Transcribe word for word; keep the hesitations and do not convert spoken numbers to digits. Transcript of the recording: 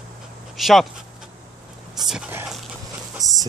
Siad. Sypę.